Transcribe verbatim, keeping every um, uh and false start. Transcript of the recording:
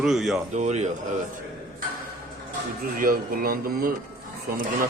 Yağ. Doğru yağ, evet. Ucuz yağ kullandın mı sonucuna.